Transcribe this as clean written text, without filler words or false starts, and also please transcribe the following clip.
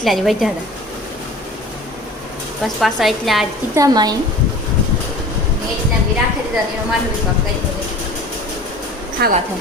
એટલા જ વધ્યા હતા. બસ પાછા એટલા આજ કીધા માં ને એટલા બી રાખી દીધા, એનો માંડવી પાક કરી ખાવા થાય.